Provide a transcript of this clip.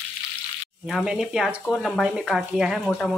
यहाँ मैंने प्याज को लंबाई में काट लिया है, मोटा मोटा।